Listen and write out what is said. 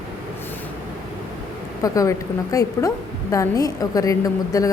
పక్క పెట్టుకున్నాక ఇప్పుడు దాన్ని ఒక 2 ముద్దలుగా.